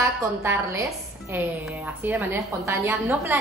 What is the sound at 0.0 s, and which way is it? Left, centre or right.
A woman's voice, centre.